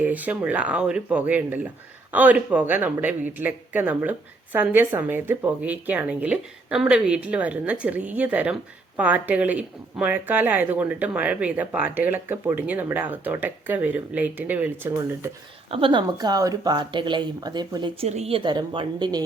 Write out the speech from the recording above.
ശേഷമുള്ള ആ ഒരു പുകയുണ്ടല്ലോ, ആ ഒരു പുക നമ്മുടെ വീട്ടിലൊക്കെ നമ്മൾ സന്ധ്യാസമയത്ത് പുകയ്ക്കുകയാണെങ്കിൽ നമ്മുടെ വീട്ടിൽ വരുന്ന ചെറിയ തരം പാറ്റകൾ, ഈ മഴക്കാലം ആയതുകൊണ്ടിട്ട് മഴ പെയ്ത പാറ്റകളൊക്കെ പൊടിഞ്ഞ് നമ്മുടെ അകത്തോട്ടൊക്കെ വരും ലൈറ്റിന്റെ വെളിച്ചം കൊണ്ടിട്ട്. അപ്പോൾ നമുക്ക് ആ ഒരു പാറ്റകളെയും അതേപോലെ ചെറിയ തരം വണ്ടിനെയും.